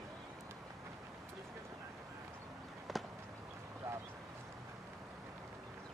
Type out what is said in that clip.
Job.